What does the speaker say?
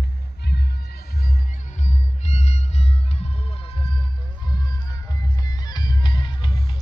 Muy buenos días con todos. Hoy nos encontramos en uno de los centros arqueológicos.